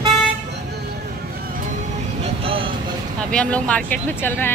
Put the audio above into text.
अभी हम लोग मार्केट में चल रहे हैं।